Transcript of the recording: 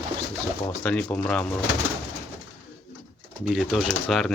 Все по остальні по мрамору. Білі теж з гарним.